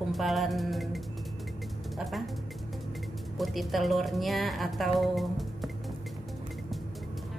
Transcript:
Gumpalan apa putih telurnya atau.